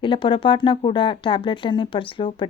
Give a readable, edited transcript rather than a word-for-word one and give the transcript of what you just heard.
ఇలా పొరపాటున కూడా ట్యాబ్లెట్లని పర్సులో.